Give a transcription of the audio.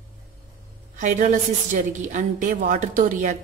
Hydrolysis జరిగి, అంటే వాటర్తో రియాక్ట్.